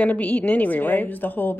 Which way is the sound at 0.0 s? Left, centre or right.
Left.